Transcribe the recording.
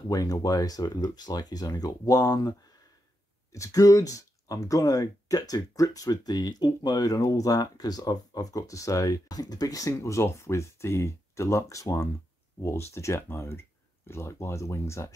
Wing away so it looks like he's only got one. It's good. I'm gonna get to grips with the Altmode and all that, because I've got to say, I think the biggest thing that was off with the deluxe one was the jet mode. With like, why are the wings that